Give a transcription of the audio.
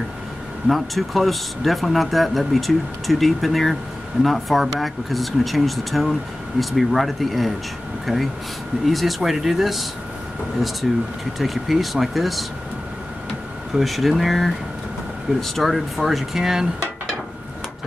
Not too close, definitely not that. That'd be too deep in there, and not far back because it's going to change the tone. It needs to be right at the edge, okay? The easiest way to do this is to take your piece like this, push it in there, get it started as far as you can.